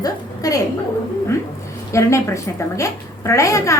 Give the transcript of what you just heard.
ಕರೆಯಲ್ಪಡುವುದು. ಎರಡನೇ ಪ್ರಶ್ನೆ ತಮಗೆ, ಪ್ರಳಯ.